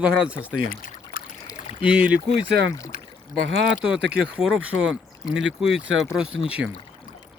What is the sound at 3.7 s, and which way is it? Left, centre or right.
Speech, centre.